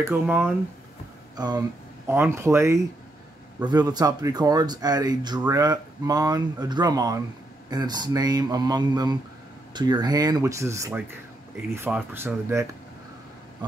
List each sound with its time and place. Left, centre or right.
1.3 s speech: centre